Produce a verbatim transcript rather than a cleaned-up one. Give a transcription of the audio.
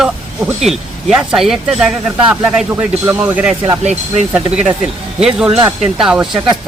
होतील. या सहाय्यकच्या जागाकरता आपला काही जो काही डिप्लोमा वगैरे असेल, आपला एक्सपिरियन्स सर्टिफिकेट असेल, हे जोडणं अत्यंत आवश्यक असतं.